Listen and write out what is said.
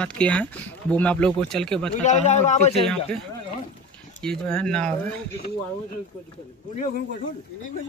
किए हैं वो मैं आप लोगों को चल के बताता हूँ। और देखिए यहाँ पे ये जो है नाव है।